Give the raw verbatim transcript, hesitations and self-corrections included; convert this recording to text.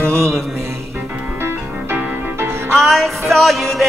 Fool of me. I saw you there.